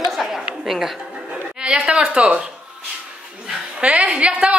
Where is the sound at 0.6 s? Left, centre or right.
Centre.